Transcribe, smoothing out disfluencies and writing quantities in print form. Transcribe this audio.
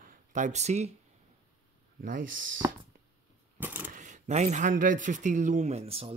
Type C. Nice. 950 lumens. So